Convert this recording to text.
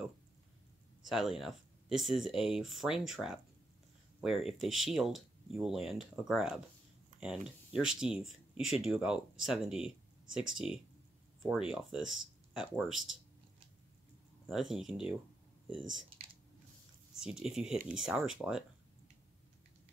Sadly enough, this is a frame trap where if they shield, you will land a grab. And you're Steve, you should do about 70, 60, 40 off this at worst. Another thing you can do is, if you hit the sour spot,